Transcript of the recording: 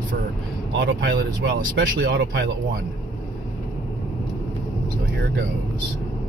For autopilot as well, especially autopilot 1. So here it goes.